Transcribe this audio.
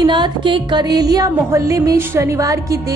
नाथ के करेलिया मोहल्ले में शनिवार की देर।